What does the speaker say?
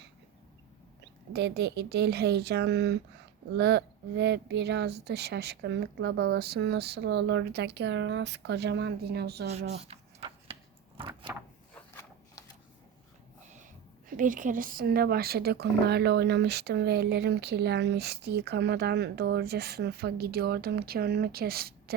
Dedi İdil heyecanlı ve biraz da şaşkınlıkla, babası nasıl olur da görmez kocaman dinozoru? Bir keresinde bahçede kumlarla oynamıştım ve ellerim kirlenmişti. Yıkamadan doğruca sınıfa gidiyordum ki önümü kesti.